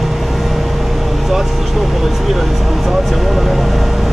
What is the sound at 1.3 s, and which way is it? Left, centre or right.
Vehicle, centre.